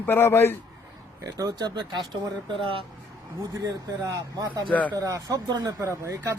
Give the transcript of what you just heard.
প্যারা ভাই? এটা হচ্ছে আপনার কাস্টমারের পেরা, মুদিরের পেরা, মাতামের পেরা, সব ধরনের পেরা ভাই। এই কাজ।